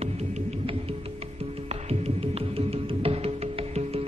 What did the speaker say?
(no speech)